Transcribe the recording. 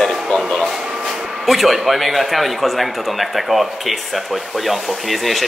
Gondolom. Úgyhogy majd még mielőtt elmegyünk hozzá, megmutatom nektek a készet, hogy hogyan fog kinézni, és egy